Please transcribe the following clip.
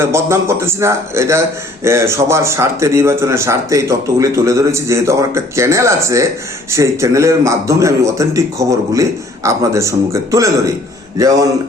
বদনাম করতেছি না, এটা সবার স্বার্থে, নির্বাচনের স্বার্থে এই তথ্যগুলি তুলে ধরেছি। যেহেতু আমার একটা চ্যানেল আছে, সেই চ্যানেলের মাধ্যমে আমি অথেন্টিক খবরগুলি আপনাদের সম্মুখে তুলে ধরি। যেমন